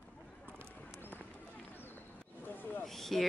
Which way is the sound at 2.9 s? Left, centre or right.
Centre.